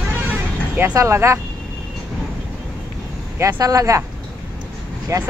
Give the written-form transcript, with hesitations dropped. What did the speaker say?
कैसा लगा? कैसा लगा? कैसा?